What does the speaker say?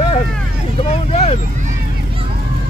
Come on, drive it.